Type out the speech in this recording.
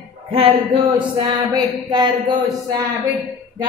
खरगोश रैबिट, खरगोश रैबिट।